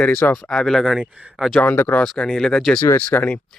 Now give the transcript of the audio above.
Teresa of ఆవిలా కానీ, John the cross కానీ, లేదా జెస్యూట్స్ కానీ.